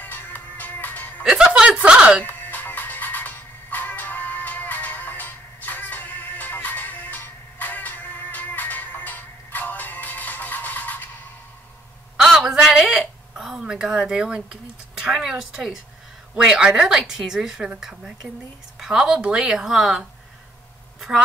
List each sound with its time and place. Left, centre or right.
0.0 s music: left
1.2 s music: centre
2.2 s music: left
12.4 s a sound: centre
16.3 s a woman's voice: centre